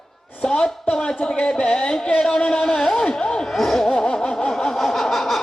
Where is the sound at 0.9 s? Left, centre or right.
Left.